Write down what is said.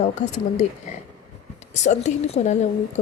అవకాశం ఉంది. సొంత ఇల్లు కొనాలని.